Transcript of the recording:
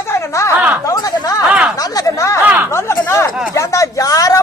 கண்ணா, தவண கண்ணா, நல்ல கண்ணா, நல்ல கண்ணா, ஏண்டா யார?